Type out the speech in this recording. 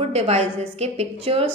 Devices के pictures.